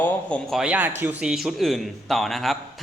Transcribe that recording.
ผมขออนุญาต QC ชุดอื่นต่อนะครับ